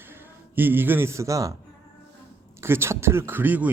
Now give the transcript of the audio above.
이 이그니스가 그 차트를 그리고.